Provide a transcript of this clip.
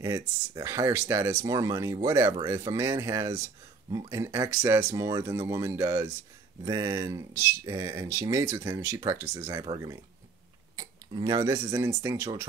It's higher status, more money, whatever. If a man has an excess more than the woman does, then she mates with him, she practices hypergamy. Now, this is an instinctual trait.